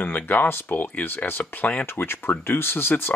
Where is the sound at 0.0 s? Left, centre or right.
Left.